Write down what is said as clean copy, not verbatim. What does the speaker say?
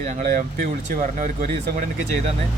ഞങ്ങളെ MP വിളിച്ച് പറഞ്ഞവർക്ക് ഒരു ദിവസം കൂടെ എനിക്ക് ചെയ്തെന്ന്.